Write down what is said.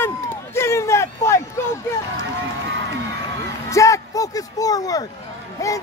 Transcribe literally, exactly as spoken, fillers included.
Get in that fight! Go get it! Jack, focus forward! Hand.